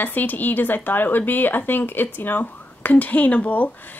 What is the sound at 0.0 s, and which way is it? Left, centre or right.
Speech, left.